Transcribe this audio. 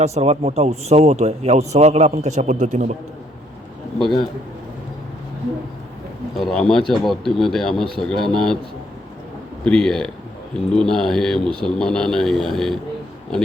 सर्वात मोठा उत्सव होतोय, या उत्सवाकडे आपण कशा पद्धतीनं बघतो? बघा, रामाच्या बाबतीमध्ये आम्हा सगळ्यांनाच प्रिय आहे, हिंदूंना आहे, मुसलमानांनाही आहे. आणि